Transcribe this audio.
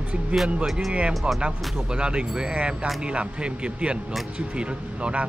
Sinh viên, với những em còn đang phụ thuộc vào gia đình, với em đang đi làm thêm kiếm tiền, nó chi phí nó đang.